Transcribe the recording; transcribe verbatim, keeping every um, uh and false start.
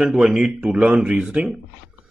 Do I need to learn reasoning?